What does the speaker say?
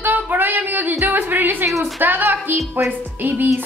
Todo por hoy, amigos de YouTube, espero les haya gustado. Aquí pues Ivy.